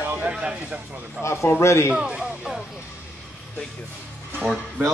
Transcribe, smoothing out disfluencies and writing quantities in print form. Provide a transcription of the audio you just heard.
Platform ready. Oh, okay. Thank you. Or Mel.